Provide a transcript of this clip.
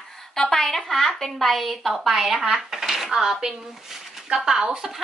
ต่อไปนะคะเป็นใบต่อไปนะคะ เป็น กระเป๋าสะพ